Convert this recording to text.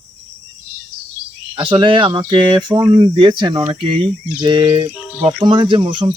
আসলে আমাকে ফোন দিয়েছেন অনেকেই যে বর্তমানে যে মৌসুম।